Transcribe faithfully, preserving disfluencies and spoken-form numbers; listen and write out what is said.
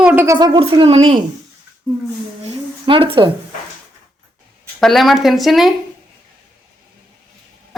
ಒಟ್ಟು ಕಸ ಗುಡ್ಸಿದ ಮನಿ ಮಾಡ್ಸ. ಪಲ್ಯ ಮಾಡ್ತೀನಿ ಚಿನ್ನಿ.